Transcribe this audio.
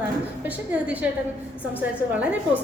പക്ഷേ ജഗദീഷ് ചേട്ടൻ സംസാരിച്ചത് വളരെ.